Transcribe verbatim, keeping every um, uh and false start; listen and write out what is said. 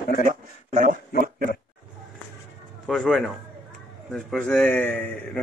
Pues bueno, después de